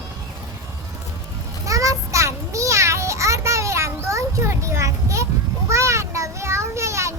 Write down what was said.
नमस्कार, मी आहे अर्धविराम. दोन छोटी वाक्ये उभयान्वयी अव्ययानी.